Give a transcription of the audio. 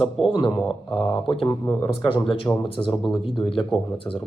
Заповнимо, а потім ми розкажемо, для чого ми це зробили відео і для кого ми це зробили.